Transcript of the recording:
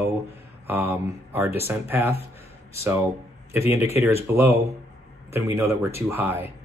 Our descent path. So if the indicator is below, then we know that we're too high.